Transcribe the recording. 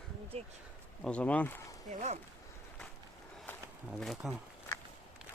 İnecek. O zaman Devam. Hadi bakalım.